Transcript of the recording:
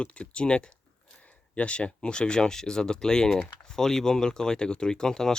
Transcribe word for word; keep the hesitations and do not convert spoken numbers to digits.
Krótki odcinek. Ja się muszę wziąć za doklejenie folii bąbelkowej tego trójkąta na